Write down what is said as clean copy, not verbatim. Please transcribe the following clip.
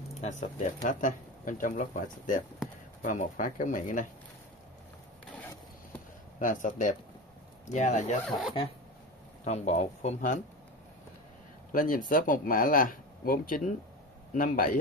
Là sạch đẹp hết ha. Bên trong lót vải sạch đẹp và một phát cái miệng ở đây là sạch đẹp. Da là da thật ha, toàn bộ phôm hến. Lên dùm shop một mã là 4957.